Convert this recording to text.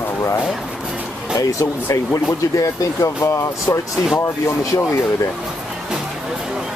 All right. Hey, so, hey, what did your dad think of Steve Harvey on the show the other day?